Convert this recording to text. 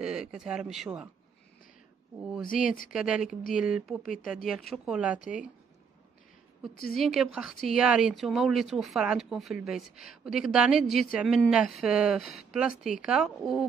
كتهرمشوها. وزينت كذلك بديال البوبيتا ديال الشوكولاتي. والتزيين كيبقى اختياري نتوما واللي توفر عندكم في البيت. وديك دانيت جيت عملناه في بلاستيكه.